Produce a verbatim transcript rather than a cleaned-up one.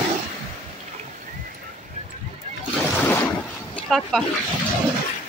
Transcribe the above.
Bak bak.